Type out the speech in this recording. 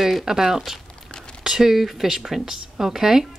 About 2 fish prints, okay?